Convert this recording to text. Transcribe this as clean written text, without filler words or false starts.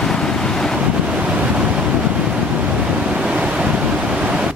(no speech)